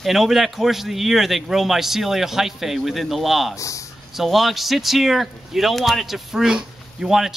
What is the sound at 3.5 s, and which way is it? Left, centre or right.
Speech, left.